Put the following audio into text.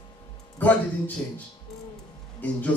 God didn't change in Joseph.